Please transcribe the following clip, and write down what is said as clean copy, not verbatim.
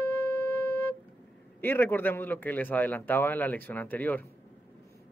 Y recordemos lo que les adelantaba en la lección anterior.